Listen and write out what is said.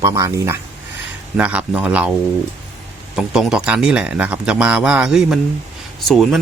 ประมาณนี้ นะครับเนาะเรา ตรงๆต่อกันนี่แหละนะครับ จะมาว่าเฮ้ยมันศูนย์มัน